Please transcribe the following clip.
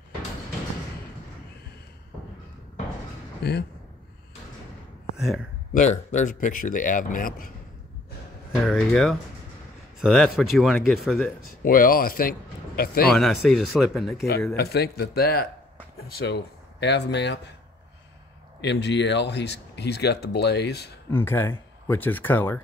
Yeah. There. There's a picture of the AvMap. There we go. So that's what you want to get for this. Well, I think. Oh, and I see the slip indicator there. I think that so AvMap, MGL, he's got the blaze. Okay, which is color.